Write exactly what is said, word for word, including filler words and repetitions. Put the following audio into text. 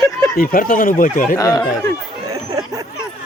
એ ફરતો તને ઊભો છે એટલે.